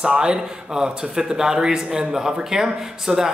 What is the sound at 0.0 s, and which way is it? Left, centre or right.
Speech, right.